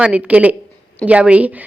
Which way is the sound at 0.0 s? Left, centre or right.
Right.